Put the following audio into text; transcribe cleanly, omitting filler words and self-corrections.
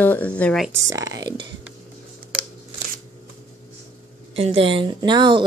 The right side. And then now